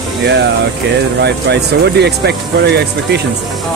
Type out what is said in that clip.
Yeah, okay, right. So what do you expect? What are your expectations?